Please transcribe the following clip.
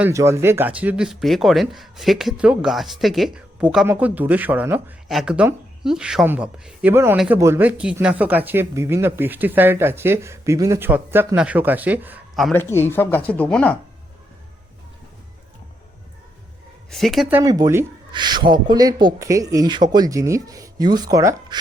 জল দিয়ে গাছে যদি স্প্রে করেন, সেক্ষেত্রেও গাছ থেকে পোকামাকড় দূরে সরানো একদমই সম্ভব। এবার অনেকে বলবে কীটনাশক আছে, বিভিন্ন পেস্টিসাইড আছে, বিভিন্ন ছত্রাকনাশক আছে, আমরা কি এই সব গাছে দেবো না? সেক্ষেত্রে আমি বলি সকলের পক্ষে এই সকল জিনিস ইউজ করা।